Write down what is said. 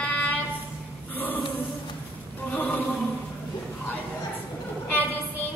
As you see.